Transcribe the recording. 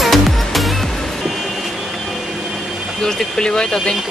Дождик поливает, а Денька